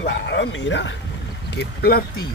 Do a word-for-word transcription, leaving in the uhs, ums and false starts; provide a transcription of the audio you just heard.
Mira, qué platillo.